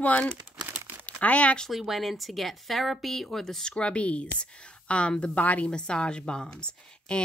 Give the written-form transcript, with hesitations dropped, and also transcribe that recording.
One, I actually went in to get Therapy or the Scrubbies, the body massage bombs.